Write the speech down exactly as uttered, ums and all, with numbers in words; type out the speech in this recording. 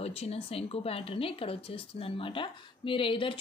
వచ్చిన శంకు ప్యాటర్న్ ఇక్కడ వచ్చేస్తుంది అనమాట. మీరు ఎయిదర్.